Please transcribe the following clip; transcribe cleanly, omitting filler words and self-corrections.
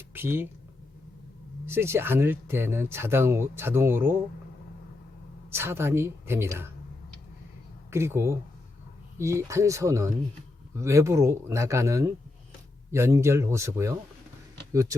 쓰지 않을 때는 자동으로 차단이 됩니다. 그리고 이 한 선은 외부로 나가는 연결 호스고요. 이쪽.